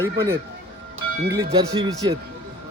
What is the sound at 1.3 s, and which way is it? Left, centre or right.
Speech, centre.